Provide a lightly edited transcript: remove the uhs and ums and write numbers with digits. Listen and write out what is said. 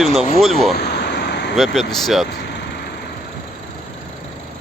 На Volvo V50.